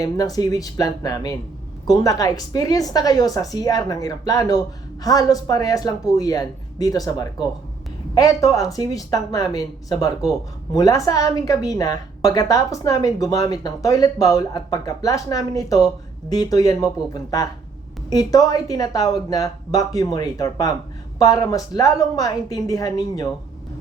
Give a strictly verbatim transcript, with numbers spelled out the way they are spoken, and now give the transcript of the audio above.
Ng sewage plant namin. Kung naka-experience na kayo sa C R ng eroplano, halos parehas lang po iyan dito sa barko. Ito ang sewage tank namin sa barko. Mula sa aming kabina, pagkatapos namin gumamit ng toilet bowl at pagka-flush namin ito, dito yan mapupunta. Ito ay tinatawag na vacuumator pump. Para mas lalong maintindihan ninyo,